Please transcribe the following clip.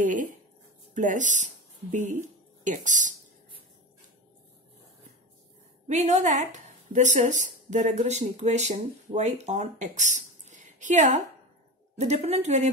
A plus bx. We know that this is the regression equation y on x. Here the dependent variable